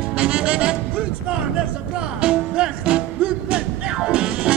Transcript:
Grützmann, Recht,